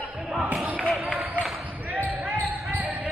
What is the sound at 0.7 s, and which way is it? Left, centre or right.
Basketball bounce, right.